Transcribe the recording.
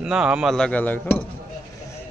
ना, हम अलग अलग हो।